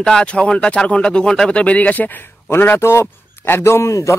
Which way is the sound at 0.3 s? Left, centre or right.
Left.